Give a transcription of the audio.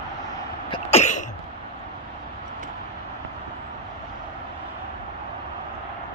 (no speech)